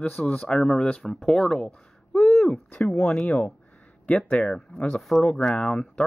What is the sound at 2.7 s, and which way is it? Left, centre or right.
Speech, left.